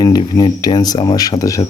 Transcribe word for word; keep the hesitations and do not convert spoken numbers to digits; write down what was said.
Indefinite tense আমার সাথে সাথে।